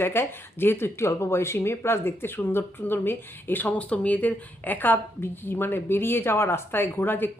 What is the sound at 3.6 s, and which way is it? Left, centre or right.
Speech, centre.